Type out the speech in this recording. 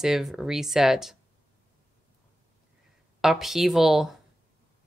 Reset, upheaval.